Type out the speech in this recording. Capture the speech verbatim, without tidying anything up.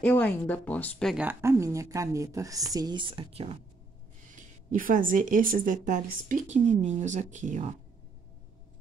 Eu ainda posso pegar a minha caneta Cis aqui, ó, e fazer esses detalhes pequenininhos aqui, ó.